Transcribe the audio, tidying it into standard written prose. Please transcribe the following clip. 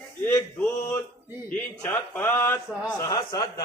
1, 2, 3, 4, 5, 6, 7.